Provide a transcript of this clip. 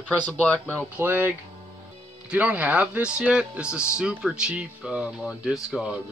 Oppressive Black Metal Plague. If you don't have this yet, this is super cheap on Discogs.